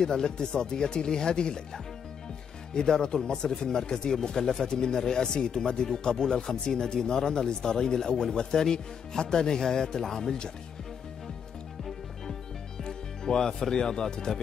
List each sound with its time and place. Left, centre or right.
0.0 s speech: centre
12.8 s speech: centre